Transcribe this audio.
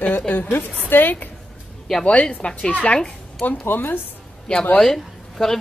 Hüftsteak. Jawohl, das macht schön schlank. Und Pommes. Jawohl.